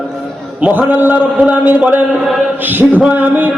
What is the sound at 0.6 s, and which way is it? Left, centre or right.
Mantra, right.